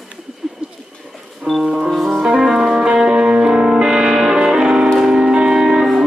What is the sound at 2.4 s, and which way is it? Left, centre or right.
Music, centre.